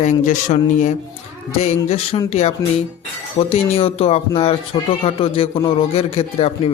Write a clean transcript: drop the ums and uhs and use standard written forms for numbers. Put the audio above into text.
Injection নিয়ে, যে ইঞ্জেকশনটি আপনি প্রতিনিয়ত আপনার ছোটোখাটো যে কোনো রোগের ক্ষেত্রে আপনি।